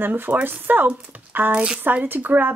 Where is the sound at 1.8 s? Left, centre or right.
Right.